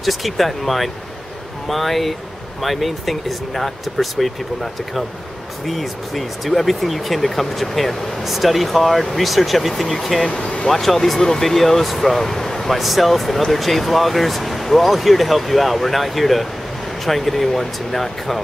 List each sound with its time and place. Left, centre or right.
0.0 s speech: centre
5.7 s speech: centre
11.1 s speech: centre
11.4 s speech: centre
12.7 s speech: centre